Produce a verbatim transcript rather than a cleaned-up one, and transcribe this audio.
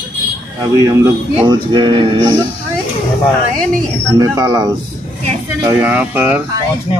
अभी हम लोग पहुंच गए हैं नेपाल हाउस। और यहाँ पर।